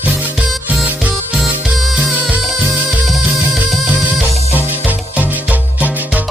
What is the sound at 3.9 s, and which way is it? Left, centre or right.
Music, right.